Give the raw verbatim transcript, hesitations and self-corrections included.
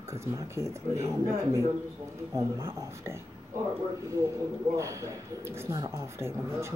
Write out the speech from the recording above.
'Cause my kids be home with me on my off day. Artwork to go on the wall back there. It's not an off day when your children.